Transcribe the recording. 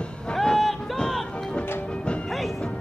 Heads up! Peace!